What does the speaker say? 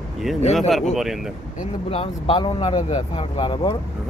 Nima farqi bor endi? Endi bularimiz ballonlarida farqlari bor.